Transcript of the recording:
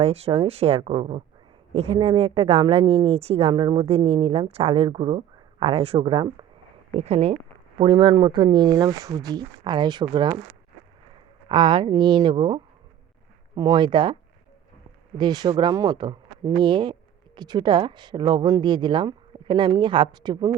সঙ্গে শেয়ার করব। এখানে আমি একটা গামলা নিয়ে নিয়েছি, গামলার মধ্যে নিয়ে নিলাম চালের গুঁড়ো 250 গ্রাম। এখানে পরিমাণ মতো নিয়ে নিলাম সুজি 250 গ্রাম, আর নিয়ে নেব ময়দা 150 গ্রাম মতো। নিয়ে কিছুটা লবণ দিয়ে দিলাম। এখানে আমি হাফ স্পুন।